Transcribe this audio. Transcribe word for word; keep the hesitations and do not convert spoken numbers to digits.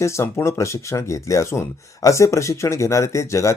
संपूर्ण प्रशिक्षण घेतले असून असे प्रशिक्षण घेणारे ते जगात.